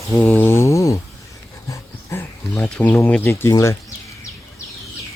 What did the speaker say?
โห มาชุมนุมกันจริงๆเลย